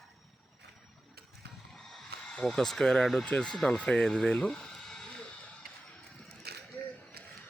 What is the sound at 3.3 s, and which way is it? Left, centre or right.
Speech, centre.